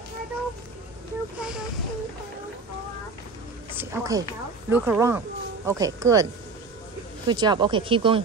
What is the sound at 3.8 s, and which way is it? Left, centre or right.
Speech, centre.